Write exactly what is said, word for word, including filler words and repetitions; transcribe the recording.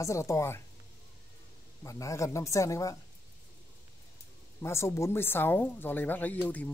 Rất là to, bản lá gần năm xăng ti mét đấy các bạn. Mã số bốn mươi sáu, giò này bác ấy yêu thì.